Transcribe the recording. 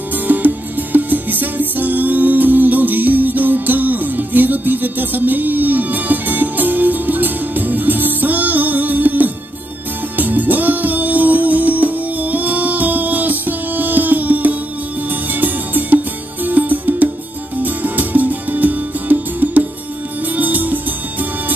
He said, son, don't you use no gun, it'll be the death of me. Son, whoa, son.